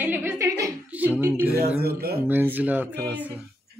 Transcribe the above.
Neyle göstereceğim? Canım gelinim menzil hatırası.